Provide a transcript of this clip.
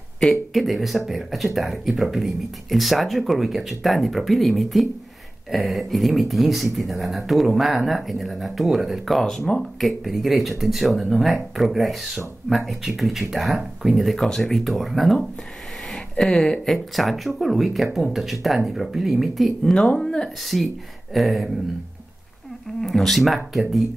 E che deve saper accettare i propri limiti. Il saggio è colui che, accettando i propri limiti, i limiti insiti nella natura umana e nella natura del cosmo, che per i greci, attenzione, non è progresso, ma è ciclicità, quindi le cose ritornano, è saggio colui che appunto accettando i propri limiti non si macchia di